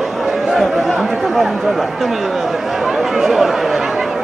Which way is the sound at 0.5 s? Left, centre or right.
Centre.